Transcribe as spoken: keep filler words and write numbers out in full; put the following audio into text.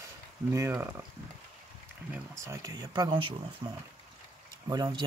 Mais, euh, mais bon, c'est vrai qu'il n'y a pas grand chose en ce moment. Voilà, on se dit.